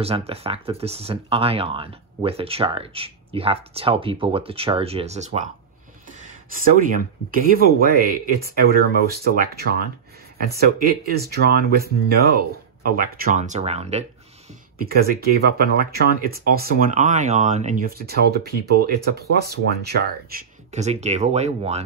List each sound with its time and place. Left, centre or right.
0.0 s speech: right
7.2 s speech: right
14.9 s speech: right